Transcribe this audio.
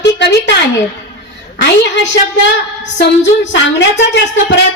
ती कविता आहे. आई हा शब्द समजून सांगण्याचा जास्त प्रयत्न.